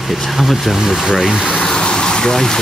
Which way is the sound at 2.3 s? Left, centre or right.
Centre.